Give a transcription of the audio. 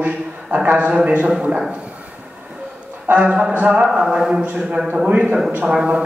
A casa més apurat. Es va casar l'any 1848 amb Montserrat.